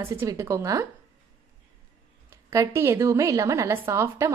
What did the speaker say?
மசிச்சு விட்டுக்கோங்க. கட்டி எதுவுமே இல்லாமல் நல்லா சாஃப்டாக.